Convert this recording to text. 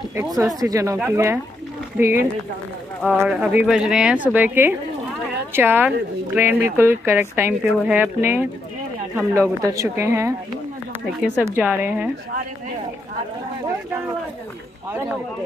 180 जनों की है भीड़। और अभी बज रहे हैं सुबह के 4। ट्रेन बिल्कुल करेक्ट टाइम पे वो है अपने। हम लोग उतर चुके हैं, देखिए सब जा रहे हैं।